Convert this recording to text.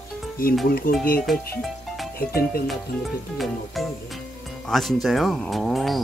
이 물고기에 그 백전병 같은 것도 뿌려 먹고 그래. 아, 진짜요?